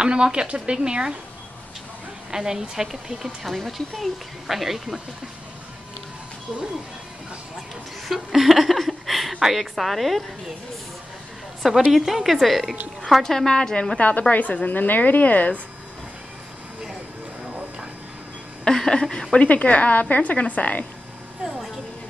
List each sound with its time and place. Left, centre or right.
0.0 s speech: right
2.3 s speech: centre
8.1 s a sound: centre
9.4 s a woman's voice: centre
11.9 s a woman's voice: centre
13.9 s a woman's voice: left
18.6 s a woman's voice: centre
19.4 s a woman's voice: left